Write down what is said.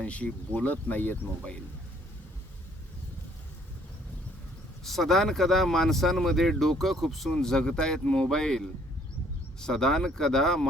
बोलत नाहीयेत मोबाईल. सदानकदा माणसांमध्ये डोकं खुपसून जगतायत मोबाईल. सदानकदा.